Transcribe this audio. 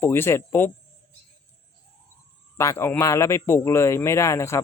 ปุ๋ยเสร็จปุ๊บ ตักออกมาแล้วไปปลูกเลยไม่ได้นะครับ